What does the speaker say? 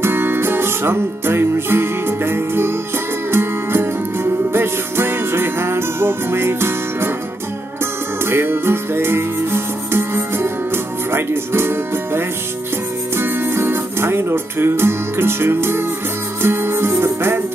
Sometimes easy days. Best friends I had, workmates, are rare those days. Fridays were the best, a pint or two consumed. The banter.